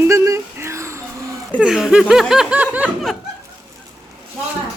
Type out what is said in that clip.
എന്തെന്ന്?